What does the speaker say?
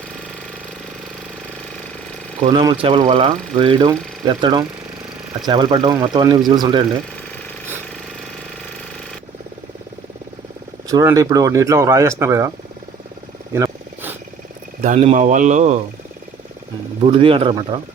కోనమల చేపల వల వేయడం, ఎత్తడం, ఆ చేపలు పడడం మొత్తం అన్ని విజువల్స్ ఉంటాయండి. చూడండి, ఇప్పుడు నీటిలో ఒక రాయి వేస్తున్నారు కదా, దాన్ని మా వాళ్ళు బుడిది అంటారు అన్నమాట.